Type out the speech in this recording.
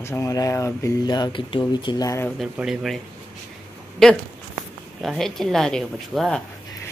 मौसम हो रहा है और बिल्ला किट्टू भी चिल्ला रहा है उधर पड़े पड़े। काहे चिल्ला रहे हो बचुआ?